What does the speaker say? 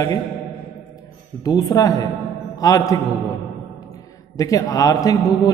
आगे दूसरा है आर्थिक भूगोल। देखिए आर्थिक भूगोल।